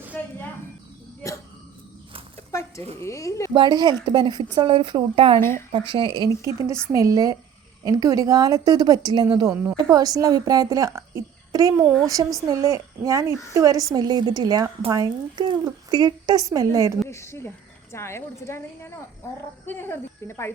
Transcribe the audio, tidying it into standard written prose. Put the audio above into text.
പറ്റേ. ഒരുപാട് health benefits ഉള്ള ഒരു ഫ്രൂട്ടാണ്. പക്ഷേ എനിക്കിതിന്റെ സ്മെല്ല് എനിക്ക് ഒരു കാലത്തും ഇത് പറ്റില്ലെന്ന് തോന്നുന്നു. എന്റെ പേഴ്സണൽ അഭിപ്രായത്തിൽ ഇത്രയും മോശം സ്മെല്ല് ഞാൻ ഇതുവരെ സ്മെല്ല് ചെയ്തിട്ടില്ല. ഭയങ്കര വൃത്തികെട്ട സ്മെല്ലായിരുന്നു. രക്ഷയില്ല. ചായ കുടിച്ചിട്ടാണെങ്കിൽ ഞാൻ ഉറപ്പ് ഞാൻ ഛർദ്ദിക്കും. പിന്നെ.